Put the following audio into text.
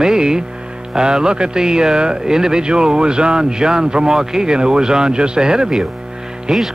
Me, look at the individual who was on, John from Waukegan, who was on just ahead of you. He's